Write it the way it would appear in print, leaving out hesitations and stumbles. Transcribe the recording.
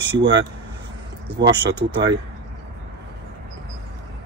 Siłę, zwłaszcza tutaj.